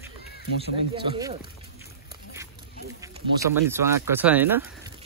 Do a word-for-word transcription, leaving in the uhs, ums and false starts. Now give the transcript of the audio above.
मौसम पनि मौसम पनि चुवाएको छ होइन।